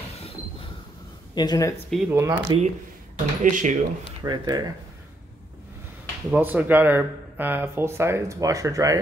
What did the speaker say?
Internet speed will not be an issue right there. We've also got our full-size washer dryer.